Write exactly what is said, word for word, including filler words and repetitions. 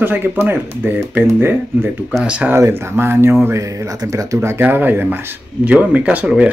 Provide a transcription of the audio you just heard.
Hay que poner? Depende de tu casa, del tamaño, de la temperatura que haga y demás. Yo en mi caso lo voy a